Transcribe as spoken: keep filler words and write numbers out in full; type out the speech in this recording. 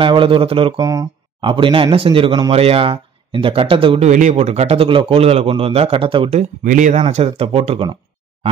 எவ்வளோ தூரத்தில் இருக்கும்? அப்படின்னா என்ன செஞ்சுருக்கணும்? முறையா இந்த கட்டத்தை விட்டு வெளியே போட்டு, கட்டத்துக்குள்ளே கோள்களை கொண்டு வந்தால் கட்டத்தை விட்டு வெளியே தான் நட்சத்திரத்தை போட்டிருக்கணும்.